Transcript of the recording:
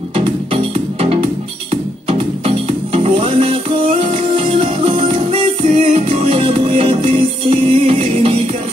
وأنا كل ما أقول نسيته يا ابويا تسقيني.